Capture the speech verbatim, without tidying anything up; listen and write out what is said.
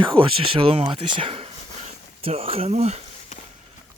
Хоче ще ламатися. Так, а ну.